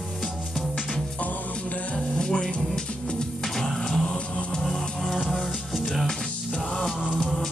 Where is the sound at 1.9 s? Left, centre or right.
Centre.